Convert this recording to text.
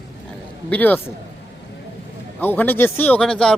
Video আছে। ওখানে গেছি, ওখানে যাওয়ার।